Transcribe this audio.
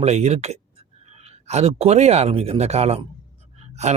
இருக்குது. அது குறைய ஆரம்பிக்கும் இந்த காலம்.